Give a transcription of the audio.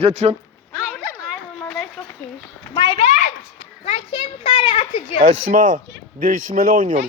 Geçin. Aa, orada mı? Ay, vurmaları çok iyi. Bay bench. Lan kim kare atıcı? Esma. Değişmeli oynuyoruz.